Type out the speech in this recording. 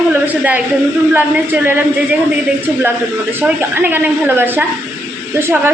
ভালোবাসা দেয় একটা নতুন ব্লগ নিয়ে চলে এলাম। যে যেখান থেকে দেখছো ব্লগটা, তোমাদের সবাইকে অনেক অনেক ভালোবাসা। তো সকাল।